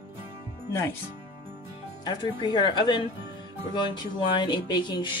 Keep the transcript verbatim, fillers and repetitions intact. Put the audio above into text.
Nice. After we preheat our oven, we're going to line a baking sheet.